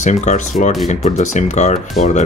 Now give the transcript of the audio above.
SIM card slot. You can put the SIM card for the